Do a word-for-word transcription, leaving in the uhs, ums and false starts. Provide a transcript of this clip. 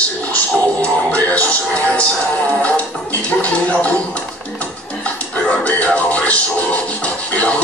Se buscó un hombre a su semejanza y vio que era bueno. Pero al ver al hombre solo, el amo.